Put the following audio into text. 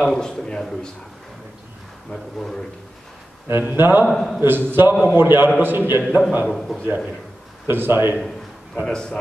ውስጥ ነው ያለው ይስሐቅ መቃብር እና እዛ ቆሞ ሊያርደው ሲል የለም አለው እኮ እግዚአብሔር፣ ትንሣኤ ነው፣ ተነሳ።